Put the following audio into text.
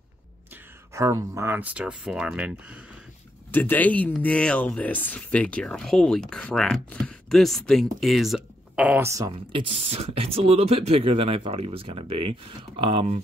Her monster form. And did they nail this figure? Holy crap. This thing is awesome. It's a little bit bigger than I thought he was going to be.